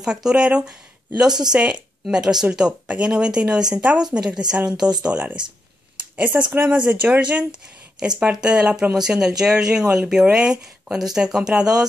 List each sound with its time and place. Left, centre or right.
0.0 s speech: centre